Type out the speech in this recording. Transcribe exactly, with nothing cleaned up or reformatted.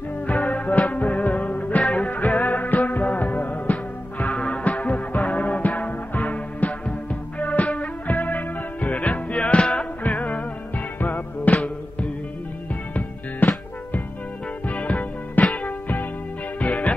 El papel de mujer total, Venecia para mí. Venecia me ama por ti.